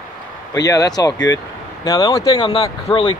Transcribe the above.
But yeah, that's all good. Now, the only thing I'm not really